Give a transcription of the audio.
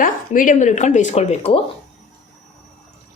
ಮೀಡಿಯಮಲ್ಲಿ ಇಟ್ಕೊಂಡು ಬೇಯಿಸ್ಕೊಳ್ಬೇಕು.